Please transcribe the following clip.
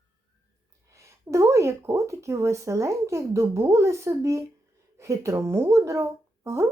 Двоє котиків веселеньких добули собі хитромудро гру.